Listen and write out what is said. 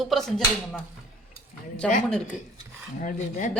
சூப்பராக செஞ்சிருக்கீங்கம்மா, ஜம்முன்னு இருக்கு. அதுதான்.